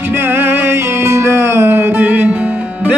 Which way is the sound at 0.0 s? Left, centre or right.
Right.